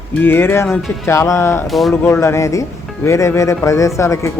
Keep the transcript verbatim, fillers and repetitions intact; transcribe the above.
ఈ ఏరియా నుంచి చాలా రోల్డ్ గోల్డ్ అనేది వేరే వేరే ప్రదేశాలకి.